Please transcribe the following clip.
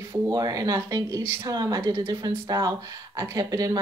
Before, and I think each time I did a different style, I kept it in my